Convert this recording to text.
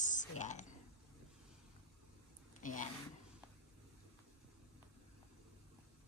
Ayan. Ayan.